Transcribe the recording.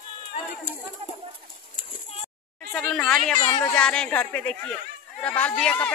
सब लोग नहा लिए, अब हम लोग जा रहे हैं घर पे। देखिए पूरा बाल भी कपड़ा।